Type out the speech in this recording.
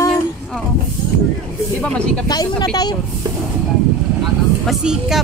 Oo. Di ba masikap? Kain muna tayo. Masikap.